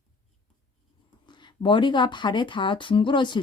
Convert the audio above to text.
머리가 발에 다 둥그러질.